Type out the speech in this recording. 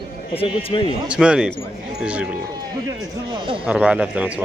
تقول 80. 80 يجيب الله. 4000 درهم.